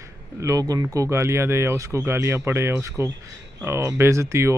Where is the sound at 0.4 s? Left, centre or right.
Right.